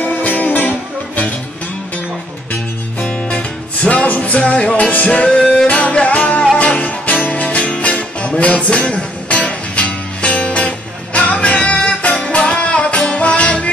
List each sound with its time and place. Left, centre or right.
0.0 s music: left
3.0 s music: left